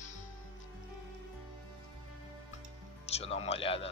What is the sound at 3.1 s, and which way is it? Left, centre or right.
Speech, left.